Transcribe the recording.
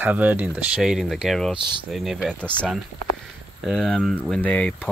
Covered in the shade in the garrotes, they're never at the sun. When they